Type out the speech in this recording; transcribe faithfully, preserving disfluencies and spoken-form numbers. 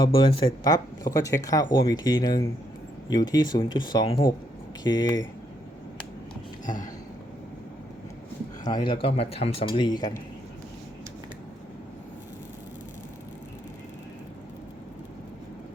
เรา burn เสร็จปั๊บเราก็เช็คค่าโอห์มอีกทีนึง อยู่ที่ ศูนย์จุดสองหก โอเค อ่า คราวนี้เราก็มาทำสำลีกัน